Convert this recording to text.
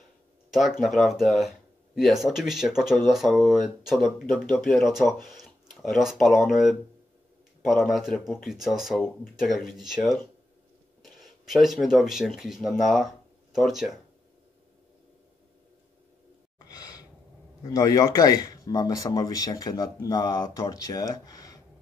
Tak naprawdę jest. Oczywiście kocioł został dopiero co rozpalony. Parametry póki co są tak, jak widzicie. Przejdźmy do wisienki na torcie. No i okej, mamy samą wisienkę na torcie.